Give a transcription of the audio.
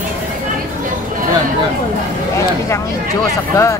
Es pisang hijau seger.